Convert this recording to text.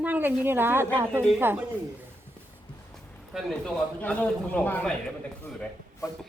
นั่งกันอยู่นี่ละค่ะเพิ่นค่ะ ท่านนี่ต้องเอาข้างนอกข้างในแล้วมันจะคือไหม